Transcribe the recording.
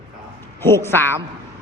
63